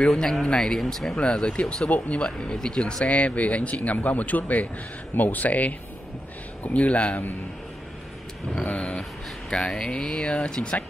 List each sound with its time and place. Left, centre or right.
0.0 s speech: centre
8.5 s speech: left